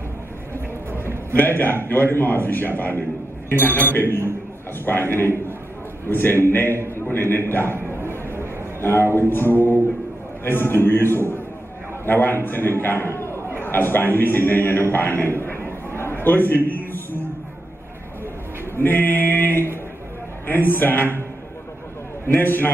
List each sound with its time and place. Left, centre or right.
1.0 s a man's voice: left
3.9 s music: left
8.8 s music: left
13.6 s a man's voice: left
18.8 s music: left
22.4 s music: left